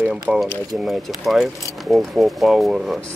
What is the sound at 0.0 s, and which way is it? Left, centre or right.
Speech, centre.